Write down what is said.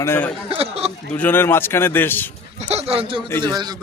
মানে দুজনের মাঝখানে দেশ। এই যে।